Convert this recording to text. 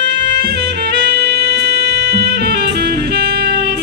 (no speech)